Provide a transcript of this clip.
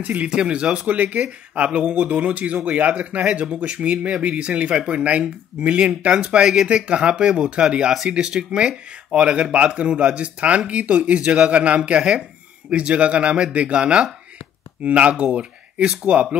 Lithium reserves को लेके आप लोगों को दोनों चीज़ों को याद रखना है। जम्मू कश्मीर में अभी recently 5.9 million tons पाए गए थे, कहाँ पे? वो था रियासी डिस्ट्रिक्ट में। और अगर बात करूँ राजस्थान की तो इस जगह का नाम क्या है? इस जगह का नाम है देगाना नागौर। इसको आप लोग